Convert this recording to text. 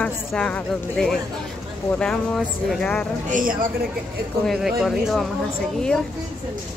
Hasta donde podamos llegar con el recorrido vamos a seguir.